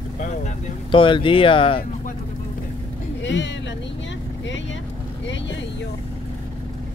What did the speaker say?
Todo el día. La niña, ella y yo.